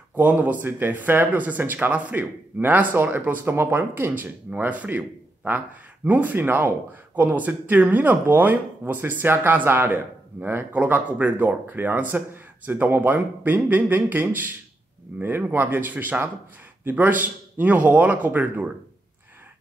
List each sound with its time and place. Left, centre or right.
0.1 s speech: right